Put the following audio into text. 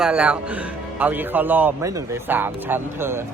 แล้ว เอางี้เขารอบไม่1 ใน 3ชั้นเธอ